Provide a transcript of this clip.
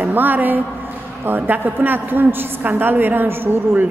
Mare. Dacă până atunci scandalul era în jurul